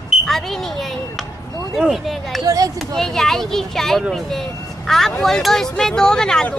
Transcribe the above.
अभी नहीं आई, दूध पीने गई, ये जाएगी चाय पीने। आप बोल दो इसमें दो बना दो।